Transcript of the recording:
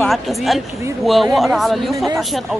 قعدت اسال واقرا على اليوفط عشان.